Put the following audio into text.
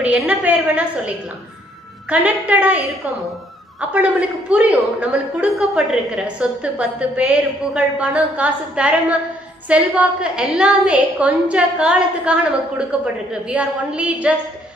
என்ன பேர் வேணா சொல்லிக்கலாம். கனெக்டடா இருக்கோமோ அப்ப நம்மளுக்கு புரியும், நம்மளுக்கு கொடுக்கப்பட்டிருக்கிற சொத்து, பத்து பேர், புகழ், பணம், காசு, திறமை, செல்வாக்கு எல்லாமே கொஞ்ச காலத்துக்காக நமக்கு கொடுக்கப்பட்டிருக்கு. We are only just